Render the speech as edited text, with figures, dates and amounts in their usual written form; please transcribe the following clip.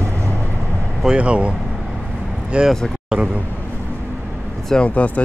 Pojechało. Jaja se k***a robią. I co ja mam teraz?